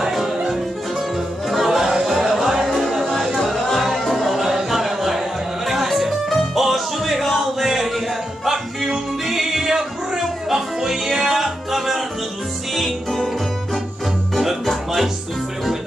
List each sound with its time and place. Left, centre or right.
0.0 s music: centre
1.5 s music: centre
4.4 s music: centre
12.7 s music: centre